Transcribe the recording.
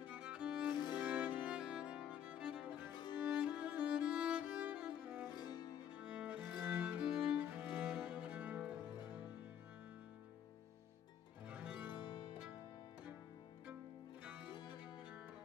(no speech)